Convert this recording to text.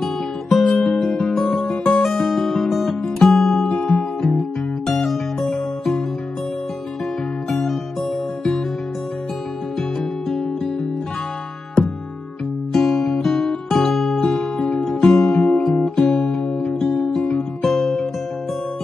(no speech)